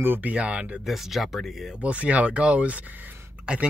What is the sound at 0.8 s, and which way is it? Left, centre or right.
Speech, centre.